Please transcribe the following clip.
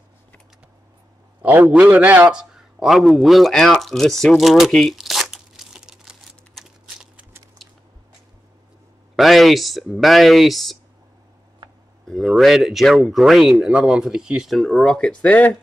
I'll will it out. I will will out the silver rookie. Base, base. And the red, Gerald Green. Another one for the Houston Rockets there.